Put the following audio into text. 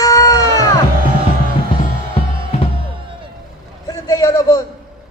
그런데 여러분,